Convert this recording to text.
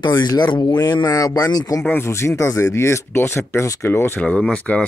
De aislar buena, van y compran sus cintas de 10, 12 pesos que luego se las dan más caras.